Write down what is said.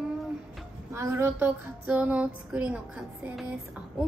マグロとカツオの作りの完成です。あ、